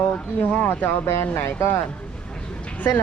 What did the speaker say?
ยี่ห้อจะเอาแบรนด์ไหนก็ เส้นละ